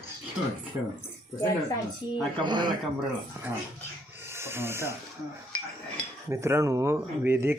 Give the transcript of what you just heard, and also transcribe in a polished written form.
हा, कमरेला कमरेला. हा. मित्रांनो, वेदिक.